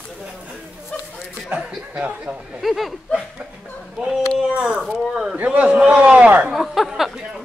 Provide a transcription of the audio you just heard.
More! More! Give us more!